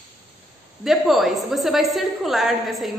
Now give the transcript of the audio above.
Depois, você vai circular nessa